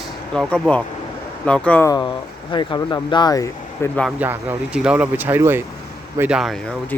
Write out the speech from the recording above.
เราก็บอก เราก็ ให้คำแนะนำได้เป็นบางอย่างเราจริงๆแล้วเราไปใช้ด้วยไม่ได้นะจริง